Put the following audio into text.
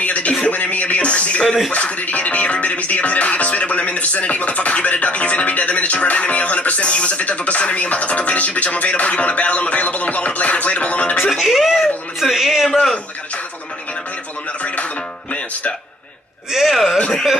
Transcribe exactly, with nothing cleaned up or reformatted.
The demon winning me and being receiving. What's stupidity, it'll be every bit of me's the epitome of a spitter when I'm in the vicinity. Motherfucker, you better duck or you finna be dead the minute you run into me. A hundred percent of you is a fifth of a percent of me. I'm about to fucking finish you, bitch. I'm available. You wanna battle? I'm available. I'm blowing up like an inflatable. I'm undebatable. To the end? To the end, bro. I got a trailer full of money and I'm paid for. I'm not afraid to pull them. Man, stop. Yeah.